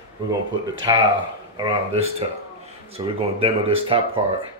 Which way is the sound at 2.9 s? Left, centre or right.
Centre.